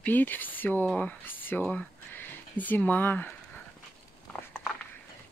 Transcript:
Теперь все, зима.